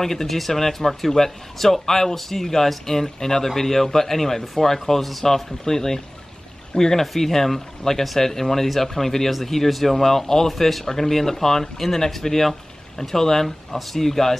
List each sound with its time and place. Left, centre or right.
0.0 s speech: centre